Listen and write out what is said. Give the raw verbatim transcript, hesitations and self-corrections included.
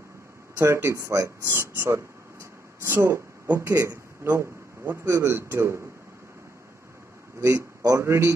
thirty files, sorry. So okay, now what we will do, we already